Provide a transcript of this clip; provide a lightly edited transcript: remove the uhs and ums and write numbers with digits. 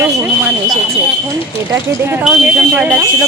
হনুমান এসেছে। এখন এটাকে দেখে তো আমার ভীষণ ভয় লাগছিল।